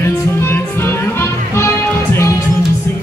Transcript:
Dance on the dance floor now. Tell you which one to sing.